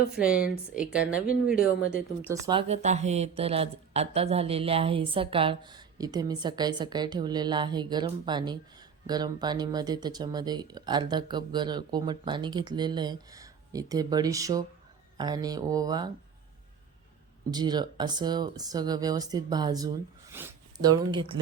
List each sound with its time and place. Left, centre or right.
0.3 s speech: left
0.8 s speech: centre
1.3 s speech: left
2.3 s speech: right
17.5 s speech: centre